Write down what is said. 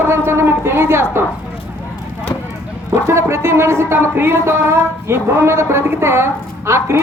సంప్రదించండి, మీకు తెలియజేస్తాం. పుట్టిన ప్రతి మనిషి తమ క్రియల ద్వారా ఈ భూమి మీద బ్రతికితే ఆ క్రియ.